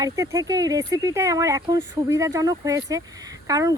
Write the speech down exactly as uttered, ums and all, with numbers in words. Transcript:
বাড়িতে থেকে এই রেসিপিটাই আমার এখন সুবিধাজনক হয়েছে, কারণ।